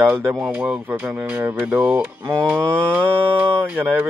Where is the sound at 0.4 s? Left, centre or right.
Centre.